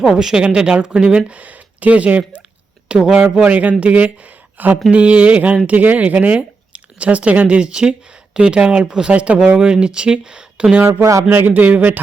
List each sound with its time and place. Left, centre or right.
0.0 s speech: centre; by 2.4 s right
2.9 s speech: right
3.4 s speech: right
4.9 s speech: right
10.8 s speech: right
11.5 s a man's voice: right